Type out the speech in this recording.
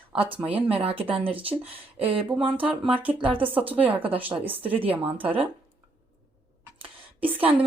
Atmayın, merak edenler için. Bu mantar marketlerde satılıyor arkadaşlar. İstiridye mantarı. Biz kendimiz